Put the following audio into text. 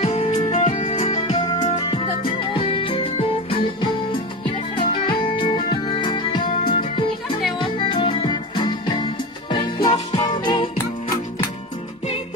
I do tyłu. I do środka. I do tyłu.